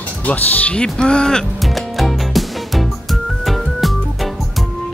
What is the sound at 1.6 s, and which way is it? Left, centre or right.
Music, centre.